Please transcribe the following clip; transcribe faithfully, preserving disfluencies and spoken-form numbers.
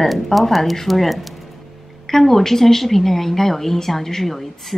包法利夫人。看过我之前视频的人应该有印象，就是有一次。